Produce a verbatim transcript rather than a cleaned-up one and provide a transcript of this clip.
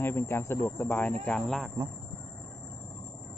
ให้เป็นการสะดวกสบายในการลากเนาะ